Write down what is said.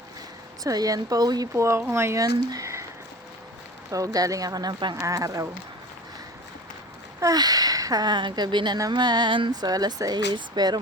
So, ayan, pauwi po ako ngayon. So, galing ako ng pang-araw. Gabi na naman. So, alas 6. Pero